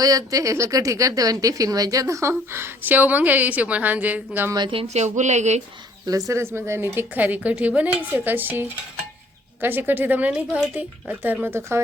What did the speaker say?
હોય જ તે, એટલે કઢી કરી દેવાની ટિફિનમાં. જતો સેવ મંગાવી છે, પણ સાંજે ગામમાંથી સેવ ભૂલાઈ ગઈ, એટલે સરસ મજાની તીખારી કઢી બનાવી છે. કશી કશી કઢી તમને નહીં ભાવતી? અત્યારમાં તો ખાવા.